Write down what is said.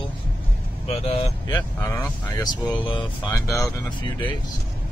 But yeah, I don't know. I guess we'll find out in a few days.